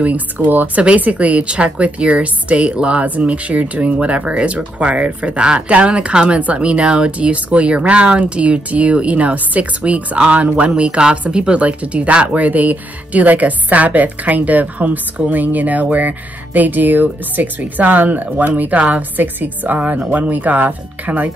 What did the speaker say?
Doing school. So basically check with your state laws and make sure you're doing whatever is required for that. Down in the comments, let me know, do you school year round? Do you do, 6 weeks on, 1 week off? Some people like to do that where they do like a Sabbath kind of homeschooling, where they do 6 weeks on, 1 week off, 6 weeks on, 1 week off, kind of like